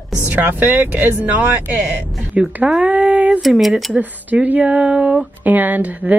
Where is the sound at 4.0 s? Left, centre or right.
Right.